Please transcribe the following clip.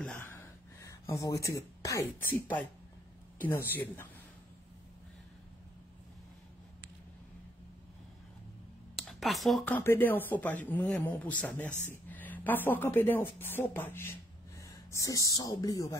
La, anvan w retire pay, ti pay ki nan zye m nan. Pafwa w kanpe dèyè yon fo paj, m renmen w pou sa, mèsi. Pafwa w kanpe dèyè yon fo paj. Se sa w bliye w pa.